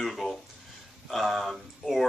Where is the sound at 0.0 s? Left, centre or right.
Centre.